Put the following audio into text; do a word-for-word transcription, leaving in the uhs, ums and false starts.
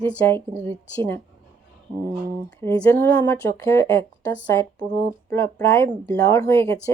চাই, কিন্তু দিচ্ছি না। রিজন হলো আমার চোখের একটা সাইড পুরো প্রায় ব্লার হয়ে গেছে।